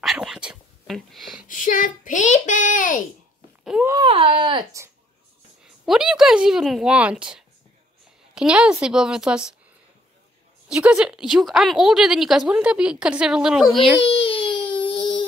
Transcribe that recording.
I don't want to. Chef Pee-Pee! What? What do you guys even want? Can you have a sleepover with us? You guys are... I'm older than you guys. Wouldn't that be considered a little weird?